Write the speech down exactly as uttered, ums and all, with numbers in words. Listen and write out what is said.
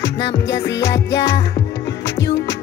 Na mjazi aja juu.